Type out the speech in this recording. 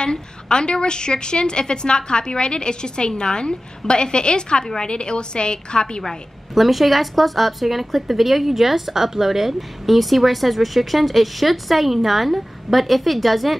And under restrictions, if it's not copyrighted, it should say none. But if it is copyrighted, it will say copyright. Let me show you guys close up. So you're going to click the video you just uploaded, and you see where it says restrictions. It should say none, but if it doesn't,